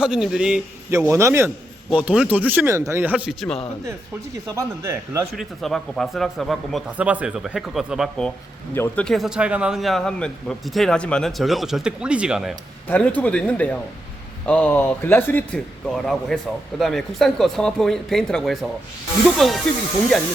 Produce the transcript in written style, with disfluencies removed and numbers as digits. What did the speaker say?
차주님들이 이제 원하면 뭐 돈을 더 주시면 당연히 할 수 있지만, 근데 솔직히 써봤는데 글라슈리트 써봤고 바스락 써봤고 뭐 다 써봤어요. 저도 해커 거 써봤고 이제 어떻게 해서 차이가 나느냐 하면 뭐 디테일하지만은 저것도 절대 꿀리지가 않아요. 다른 유튜버도 있는데요. 글라슈리트 거라고 해서 그 다음에 국산 거 삼화 페인트라고 해서 무조건 수입이 좋은 게 아닙니다.